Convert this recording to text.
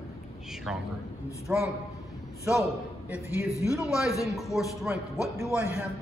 Stronger. He's stronger. So if he is utilizing core strength, what do I have